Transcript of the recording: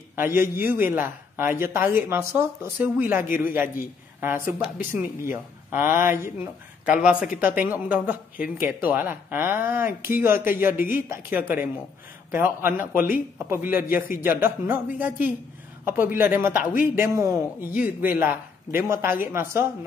Ha, yo ยื้อเวลา. Ha, yo tarik maso, tokse wi lagi duit gaji. Ha, sebab bisnes dio. Ha, kalu bahaso kito tengok mudoh-mudoh, เห็นแก่ตัว lah. Ha, kiro ke yo diri, tak kiro ke demo. Pihok anok kuli, apabilo dio kijo doh, nok duit gaji. Apabilo demo tak wi, demo ยืดเวลา, demo tarik maso,